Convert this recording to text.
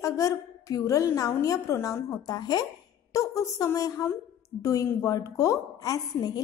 अगर plural noun या pronoun होता है तो उस समय हम डूइंग वर्ड को एस नहीं।